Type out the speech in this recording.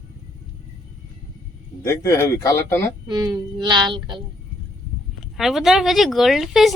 দেখতে হেভি কালারটা না? লাল কালার। আমি প্রথমে ভেবেছি গোল্ড ফিশ।